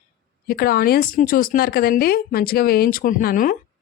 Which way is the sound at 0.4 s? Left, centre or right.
Left.